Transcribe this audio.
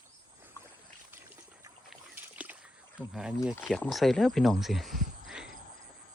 ต้องหาเหยื่อเขียดมาใส่แล้วพี่น้องสิ